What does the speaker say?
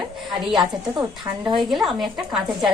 আর এই আচারটা তো ঠান্ডা হয়ে গেলে আমি একটা কাঁচের জারের।